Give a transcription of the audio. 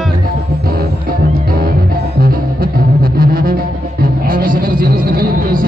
Vamos a ver si en este calle.